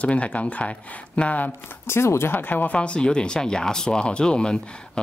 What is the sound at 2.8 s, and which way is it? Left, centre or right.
Speech, centre.